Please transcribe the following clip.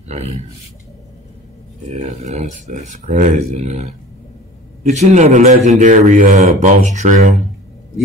Man. Yeah, that's crazy, man. Did you know the legendary Boss Trail?